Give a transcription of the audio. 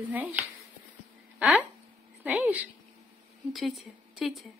Знаешь? А? Знаешь? Тетя, тетя.